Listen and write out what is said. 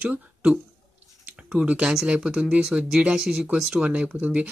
to 2. 2 2 cancel అయిపోతుంది. So g dash is equals to 1 అయిపోతుంది.